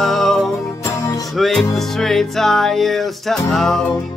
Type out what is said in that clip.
Sweep the streets I used to own.